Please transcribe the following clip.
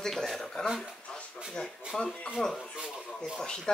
手からやろうかな。じゃあこの左。